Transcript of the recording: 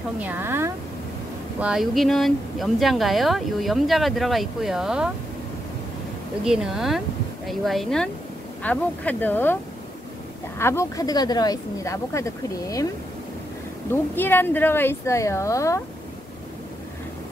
청약. 와, 여기는 염자인가요? 요 염자가 들어가 있고요. 여기는 이 아이는 아보카도. 아보카도가 들어가 있습니다. 아보카도 크림. 녹계란 들어가 있어요.